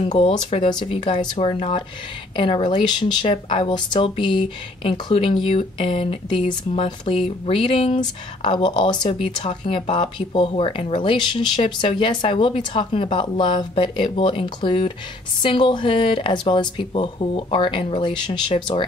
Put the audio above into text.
Singles, for those of you guys who are not in a relationship, I will still be including you in these monthly readings. I will also be talking about people who are in relationships. So yes, I will be talking about love, but it will include singlehood as well as people who are in relationships or